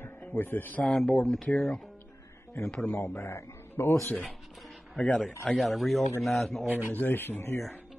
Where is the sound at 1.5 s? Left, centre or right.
Centre.